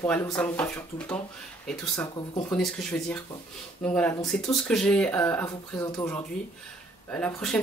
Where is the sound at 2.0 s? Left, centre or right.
Centre.